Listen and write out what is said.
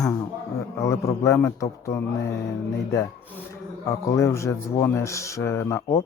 Але проблеми, тобто, не йде. А коли вже дзвониш на